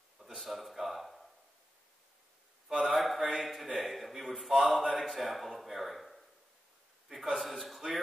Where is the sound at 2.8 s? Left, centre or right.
Centre.